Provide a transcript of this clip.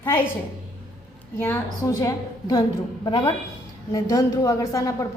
થાય છે. અહીંયા શું છે? ધન ધ્રુવ, બરાબર? અને ધન ધ્રુવ આગળ શાના પર?